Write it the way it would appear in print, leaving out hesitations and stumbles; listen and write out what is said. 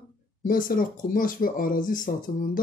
Mesela kumaş ve arazi satımında.